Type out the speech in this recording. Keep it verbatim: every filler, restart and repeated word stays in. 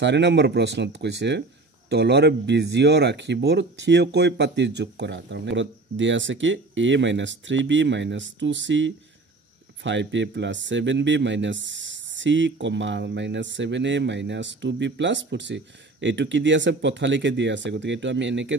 চাৰি নম্বৰ প্ৰশ্নত কৈছে তলৰ বীজীয় ৰাশিবোৰ থিয়কৈ পাতি যোগ কৰা। তাৰমানে দিয়া আছে কি a minus three b minus two c five a plus seven b minus c comma minus seven a minus two b plus four c। এইটো কি দি আছে? পথালিকে দিয়া আছে। গতিকে এইটো আমি এনেকৈ।